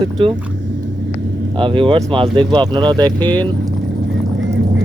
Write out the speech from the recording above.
একটু। ভিউয়ার্স, মাছ দেখবো, আপনারাও দেখেন।